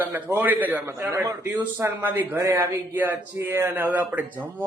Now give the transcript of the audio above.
તમને થોડીક જ વારમાં ટ્યુશન માંથી ઘરે આવી ગયા છીએ અને હવે આપણે જમવા.